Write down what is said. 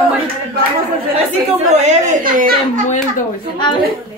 Vamos a hacer así como Eve. Muerto. A ver.